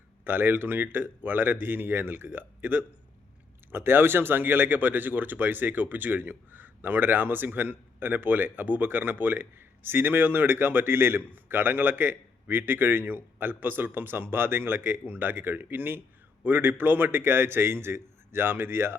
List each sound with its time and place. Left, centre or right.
0.3 s a man's voice: right